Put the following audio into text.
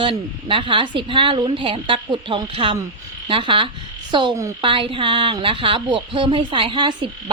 นนะคะ15ลุ้นแถมตะกรุดทองคำนะคะ ส่งปลายทางนะคะ บวกเพิ่มให้ทราย50